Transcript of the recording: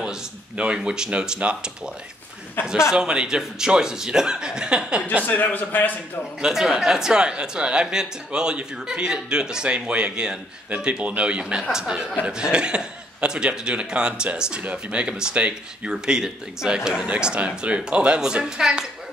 Is knowing which notes not to play. Because there's so many different choices, you know. You just say that was a passing tone. That's right, that's right, that's right. I meant to, well, if you repeat it and do it the same way again, then people will know you meant to do it. You know? That's what you have to do in a contest, you know. If you make a mistake, you repeat it exactly the next time through. Oh, that was a... Sometimes it works.